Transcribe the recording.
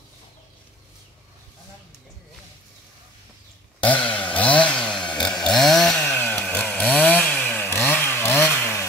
(no speech)